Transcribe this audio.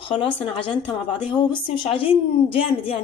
خلاص أنا عجنتها مع بعضيها. هو بصي مش عجين جامد يعني.